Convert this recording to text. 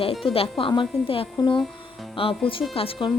তো দেখো আমার কিন্তু এখনও প্রচুর কাজকর্ম।